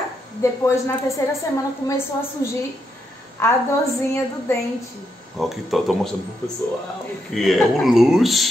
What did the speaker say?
Depois, na terceira semana, começou a surgir a dorzinha do dente. Ó, que tô mostrando pro pessoal que é um luxo.